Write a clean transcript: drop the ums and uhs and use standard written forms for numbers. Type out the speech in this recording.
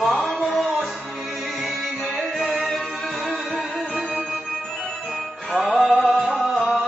も茂る。